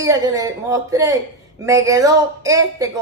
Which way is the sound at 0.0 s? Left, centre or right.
Centre.